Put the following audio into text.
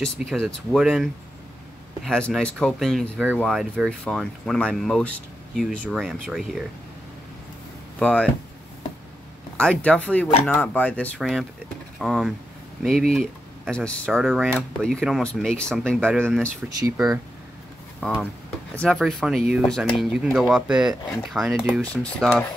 Just because it's wooden, it has nice coping, it's very wide, very fun. One of my most used ramps right here. But I definitely would not buy this ramp. Maybe as a starter ramp, but you could almost make something better than this for cheaper. It's not very fun to use. I mean, you can go up it and kind of do some stuff.